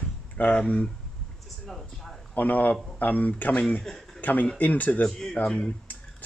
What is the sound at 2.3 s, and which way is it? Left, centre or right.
Speech, left.